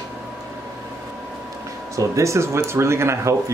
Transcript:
So this is what's really gonna help